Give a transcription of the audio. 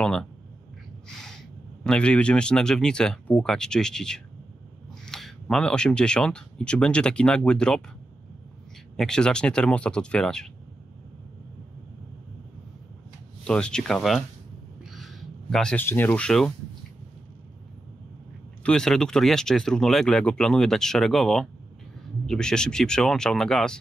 Najwyżej będziemy jeszcze nagrzewnicę płukać, czyścić. Mamy 80 i czy będzie taki nagły drop, jak się zacznie termostat otwierać? To jest ciekawe. Gaz jeszcze nie ruszył. Tu jest reduktor, jeszcze jest równolegle, ja go planuję dać szeregowo, żeby się szybciej przełączał na gaz.